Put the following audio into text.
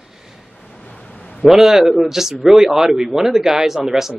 Just really oddly, one of the guys on the wrestling